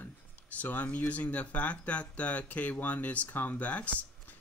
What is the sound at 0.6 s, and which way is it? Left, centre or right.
Speech, left.